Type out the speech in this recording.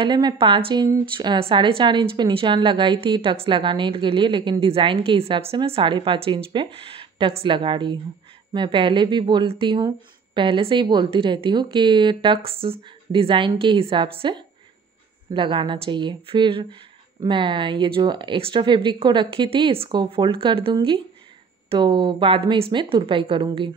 पहले मैं 5 inch 4.5 inch पे निशान लगाई थी टक्स लगाने के लिए, लेकिन डिज़ाइन के हिसाब से मैं 5.5 इंच पे टक्स लगा रही हूँ। मैं पहले भी बोलती हूँ, पहले से ही बोलती रहती हूँ कि टक्स डिज़ाइन के हिसाब से लगाना चाहिए। फिर मैं ये जो एक्स्ट्रा फैब्रिक को रखी थी इसको फोल्ड कर दूँगी, तो बाद में इसमें तुरपाई करूँगी।